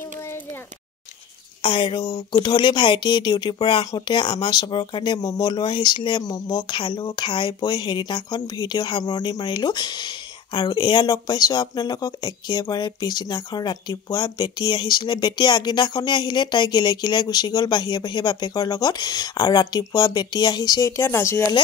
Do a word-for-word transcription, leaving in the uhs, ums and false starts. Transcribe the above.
আৰু গধূলি ভাইটি ডিউটিৰ পৰা আহোঁতে আমাৰ চবৰ কাৰণে ম'ম' লৈ আহিছিলে। ম'ম' খালোঁ, খাই বৈ সেইদিনাখন ভিডিঅ' সামৰণি মাৰিলোঁ। আৰু এয়া লগ পাইছোঁ আপোনালোকক একেবাৰে পিছদিনাখন ৰাতিপুৱা। বেটী আহিছিলে, বেটী আগদিনাখনেই আহিলে, তাই গেলেকীলৈ গুচি গ'ল বাহিৰে বাহিৰে বাপেকৰ লগত। আৰু ৰাতিপুৱা বেটী আহিছে এতিয়া নাজিৰালৈ।